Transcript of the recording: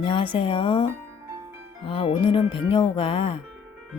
안녕하세요. 오늘은 백여우가